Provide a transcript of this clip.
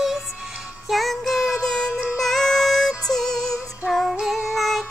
Younger than the mountains, growing like